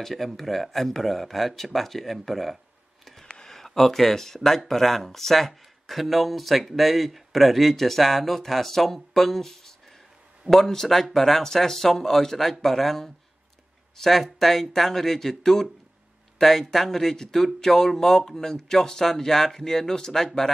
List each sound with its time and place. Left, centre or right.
0.0 s speech: centre
3.3 s a sound: centre
3.5 s speech: centre